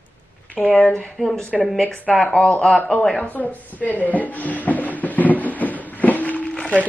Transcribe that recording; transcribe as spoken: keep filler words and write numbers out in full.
And I think I'm just gonna mix that all up. Oh, I also have spinach. So I